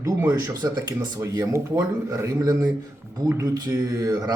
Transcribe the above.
Думаю, що все-таки на своєму полі римляни будуть грати.